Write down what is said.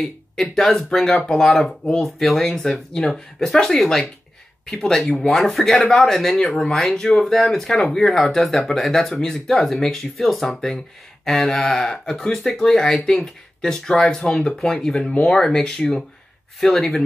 It does bring up a lot of old feelings of, you know, especially like people that you want to forget about, and then it reminds you of them. It's kind of weird how it does that, but that's what music does. It makes you feel something. And acoustically, I think this drives home the point even more. It makes you feel it even